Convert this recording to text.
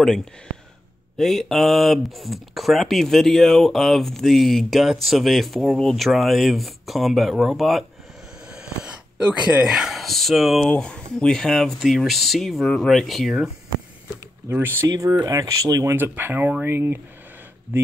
Recording. A crappy video of the guts of a four-wheel drive combat robot. Okay, so we have the receiver right here. The receiver actually winds up powering the